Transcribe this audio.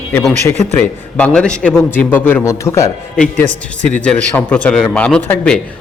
এবং সেক্ষেত্রে বাংলাদেশ এবং জিম্বাবুয়ের মধ্যকার এই টেস্ট সিরিজের সম্প্রচারের মানও থাকবে।